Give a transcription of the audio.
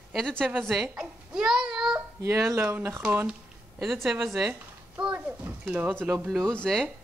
איזה צבע זה? Yellow. Yellow, נכון. איזה צבע זה? Blue. לא, זה לא blue, זה?